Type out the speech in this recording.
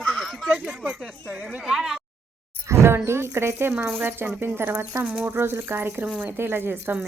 Hello అండి, ఇక్కడైతే మామగారు చనిపోయిన తర్వాత 3 రోజుల కార్యక్రమం అయితే ఇలా చేస్తాం.